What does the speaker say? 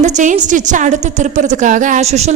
அந்த செயின் ஸ்டிச்சை அடுத்து திருப்புறதுக்காக as usual.